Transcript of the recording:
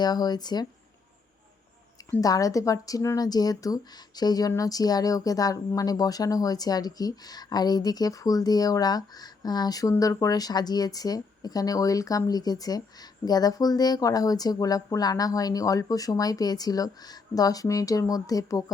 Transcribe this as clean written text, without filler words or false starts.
দেওয়া হয়েছে। দাঁড়াতে পারছিল না যেহেতু, সেই জন্য চেয়ারে ওকে মানে বসানো হয়েছে আর কি। আর এইদিকে ফুল দিয়ে ওরা সুন্দর করে সাজিয়েছে, এখানে welcome লিখেছে। গাঁদা ফুল দিয়ে করা হয়েছে, গোলাপ ফুল আনা হয়নি, অল্প সময় পেয়েছিল, 10 মিনিটের মধ্যে পোকা।